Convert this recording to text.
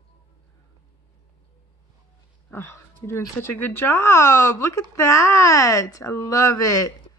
Oh, you're doing such a good job. Look at that. I love it.